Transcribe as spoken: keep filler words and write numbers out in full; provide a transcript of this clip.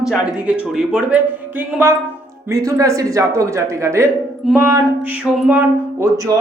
চারিদিকে ছড়িয়ে পড়বে, কিংবা মিথুন রাশির জাতক জাতিকাদের মান সম্মান ও যশ।